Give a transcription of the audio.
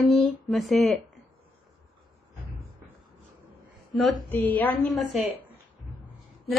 مساء. Notte يعني مساء.